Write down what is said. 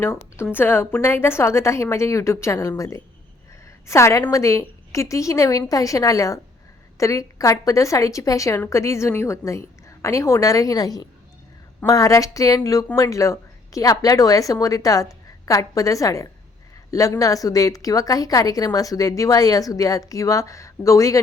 तुमचं पुन्हा एकदा स्वागत आहे माझ्या यूट्यूब चॅनलमध्ये. साड्यांमध्ये कितीही नवीन फॅशन आल्या तरी काठपदर साडीची फॅशन कधीच जुनी होत नाही आणि होणारही नाही. महाराष्ट्रीयन लुक म्हटलं की आपल्या डोळ्यासमोर येतात काठपदर साड्या. लग्न असू देत किंवा काही कार्यक्रम असू देत, दिवाळी असू द्यात किंवा गौरी.